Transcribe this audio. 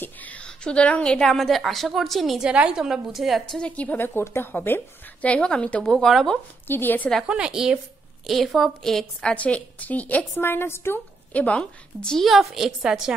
সুতরাং এটা আমাদের আশা করছি নিজেরাই তোমরা বুঝে যাচ্ছ যে কিভাবে করতে হবে। যাই হোক, আমি তবুও করাবো। কি দিয়েছে দেখো না, F of x আছে 3x - 2 এবং জি অফ এক্স আছে।